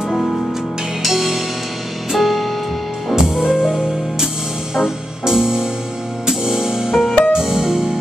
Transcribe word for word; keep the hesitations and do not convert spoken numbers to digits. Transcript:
(no speech)